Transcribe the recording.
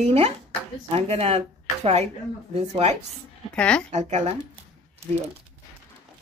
Tina, I'm gonna try these wipes. Okay. Alcalá. Digo.